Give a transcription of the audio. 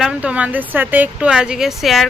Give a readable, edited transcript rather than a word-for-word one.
তোমাদের সাথে একটু আজকে শেয়ার।